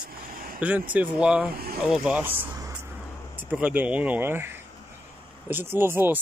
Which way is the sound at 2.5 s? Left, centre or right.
Right.